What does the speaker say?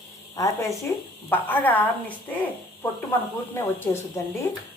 ఆపేసి బాగా ఆరనిస్తే పొట్టు మన ఊరికనే వచ్చేసుద్దండి.